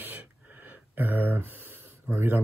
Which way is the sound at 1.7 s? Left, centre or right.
Right.